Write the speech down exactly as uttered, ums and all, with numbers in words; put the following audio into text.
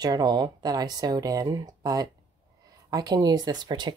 journal that I sewed in, but I can use this particular.